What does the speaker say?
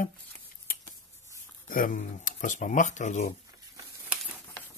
Was man macht, also.